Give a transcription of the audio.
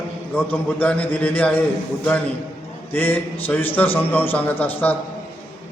गौतम बुद्धांनी दिलेली आहे, बुद्धांनी ते सविस्तर समजावून सांगत असतात.